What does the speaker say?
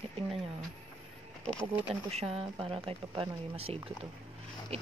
Tingnan nyo. Pupugutan ko siya para kahit papaano ay masave ko to.